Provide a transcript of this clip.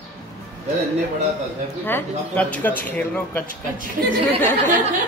कच कच खेल रहा हूँ, कच कच।